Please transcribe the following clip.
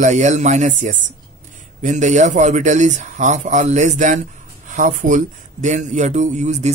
L minus S. When the f orbital is half or less than half full, then you have to use this.